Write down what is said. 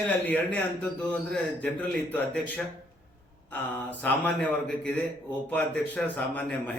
ಅಲ್ಲಿ ಎರಡನೇ ಹಂತದ್ದು ಅಂದರೆ ಜನರಲ್ ಇತ್ತು. ಅಧ್ಯಕ್ಷ ಸಾಮಾನ್ಯ ವರ್ಗಕ್ಕಿದೆ, ಉಪಾಧ್ಯಕ್ಷ ಸಾಮಾನ್ಯ ಮಹಿಳೆ.